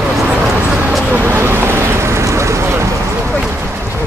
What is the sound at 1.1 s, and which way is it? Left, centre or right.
Vehicle, right.